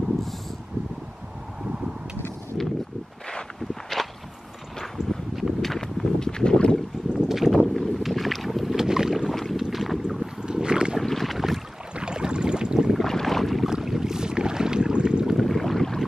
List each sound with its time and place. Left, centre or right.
3.9 s walk: centre
5.0 s a sound: centre
5.3 s a sound: centre
6.1 s boat: centre
7.2 s boat: centre
9.3 s boat: centre
9.6 s boat: centre
10.4 s boat: right
11.0 s boat: centre
11.9 s boat: right
12.9 s boat: centre
13.7 s boat: centre
15.3 s boat: centre